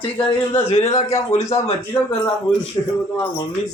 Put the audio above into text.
કરી તો જોઈ કે આ પોલીસ આ બચી જાવ કરતા પોલીસ તો મારા મમ્મી.